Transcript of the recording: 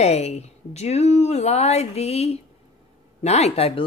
July the 9th, I believe.